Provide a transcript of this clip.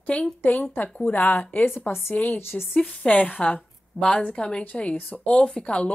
Quem tenta curar esse paciente se ferra. Basicamente é isso. Ou fica